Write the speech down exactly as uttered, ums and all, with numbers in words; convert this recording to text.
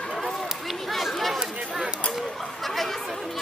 Вы меня держите. Так а если вы меня